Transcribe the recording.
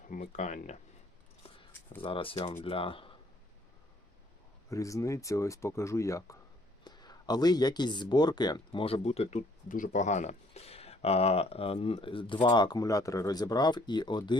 Вмикання. Зараз я вам для різниці ось покажу як. Але якість зборки може бути тут дуже погана. Два акумулятори розібрав і один.